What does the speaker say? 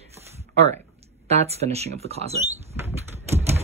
All right, that's finishing of the closet.